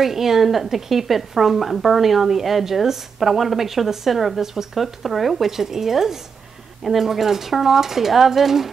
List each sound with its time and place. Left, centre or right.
0.0 s a woman's voice: centre